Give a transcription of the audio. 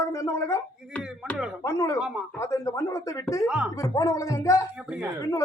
என்ன உலகம்? இது மண் உலகம். மண் உலகம். ஆமா. அது இந்த மண் உலகத்தை விட்டு இவர் போன உலகம் எங்க? எப்படிங்க? விண்ணுலகம்.